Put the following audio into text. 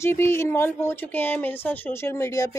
जी भी इन्वॉल्व हो चुके हैं मेरे साथ सोशल मीडिया पे।